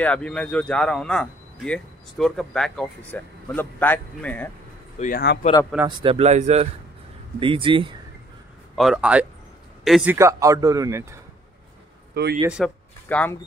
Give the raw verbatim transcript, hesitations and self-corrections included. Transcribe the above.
अभी मैं जो जा रहा हूँ ना, ये स्टोर का बैक ऑफिस है, मतलब बैक में है। तो यहाँ पर अपना स्टेबलाइज़र, डीजी और एसी का आउटडोर यूनिट, तो ये सब काम।